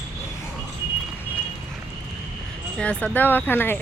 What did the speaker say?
हे असा दवाखाना आहे.